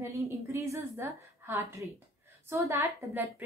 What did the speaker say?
Increases the heart rate so that the blood